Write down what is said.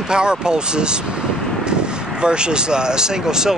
Power pulses versus a single cylinder.